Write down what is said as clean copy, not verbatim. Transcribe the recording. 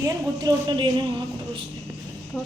ಏನು ಗೊತ್ತಿಲ್ಲ, ಒಟ್ಟಿನಲ್ಲಿ ಏನೇನು ಹಾಕ್ಬಿಟ್ರು ಅಷ್ಟೇ.